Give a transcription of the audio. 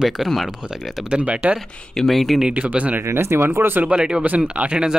ಬೇಕಾದ್ರೆ ಮಾಡಬಹುದಾಗಿರುತ್ತೆ. But then better you maintain 85% attendance. ನೀವು ಅನ್ಕೊಳ್ಳೋ ಸುಲಭ 85% ಅಟೆಂಡೆನ್ಸ್.